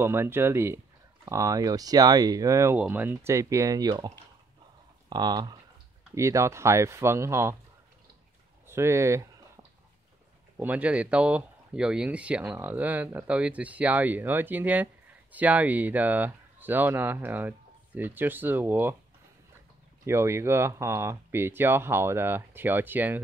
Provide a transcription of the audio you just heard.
我们这里有下雨，因为我们这边有遇到台风哈，所以我们这里都有影响了，都一直下雨。然后今天下雨的时候呢，也就是我有一个比较好的条件。